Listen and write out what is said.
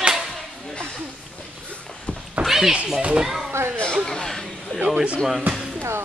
He's smiling. I know. He always smiles. No.